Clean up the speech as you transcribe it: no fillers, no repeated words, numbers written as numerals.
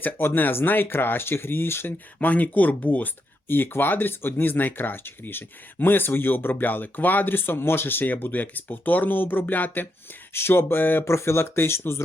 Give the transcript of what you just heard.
Це одне з найкращих рішень. Магнікур Буст і Квадріс одні з найкращих рішень. Ми свої обробляли Квадрісом, може, ще я буду якось повторно обробляти, щоб профілактично зробити.